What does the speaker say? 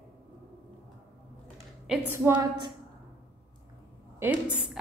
It's what? It's.